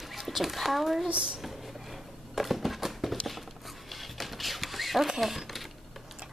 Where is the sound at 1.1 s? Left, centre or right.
Centre.